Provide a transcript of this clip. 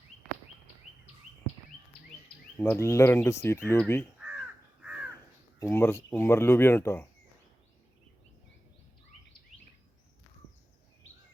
നല്ല രണ്ട് സീറ്റ് ലൂബി, ഉമ്മർ ലൂബിയാണ് കേട്ടോ.